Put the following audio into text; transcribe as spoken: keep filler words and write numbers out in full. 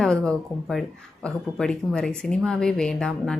வகுக்கும் வகுப்பு படிக்கும் வரை சினிமாவே வேண்டாம். நான்.